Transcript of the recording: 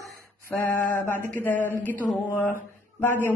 فبعد كده لقيته بعد يوم.